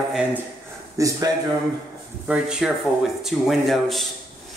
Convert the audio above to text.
And this bedroom, very cheerful with two windows.